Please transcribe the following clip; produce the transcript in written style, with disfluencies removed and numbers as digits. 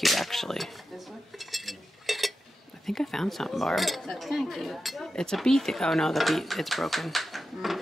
Cute, actually. I think I found something, Barb. That's kind of cute. It's a bee thing. Oh no, the bee, it's broken.